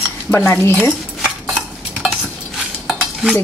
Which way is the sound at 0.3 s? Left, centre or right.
Left.